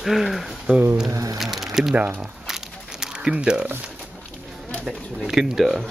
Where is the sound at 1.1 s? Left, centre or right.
Right.